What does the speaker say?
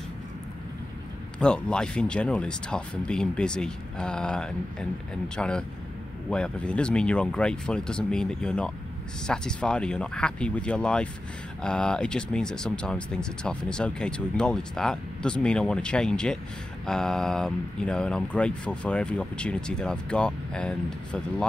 Well, life in general is tough, and being busy and trying to weigh up everything. It doesn't mean you're ungrateful. It doesn't mean that you're not satisfied or you're not happy with your life. It just means that sometimes things are tough, and it's okay to acknowledge that. Doesn't mean I want to change it, and I'm grateful for every opportunity that I've got and for the life.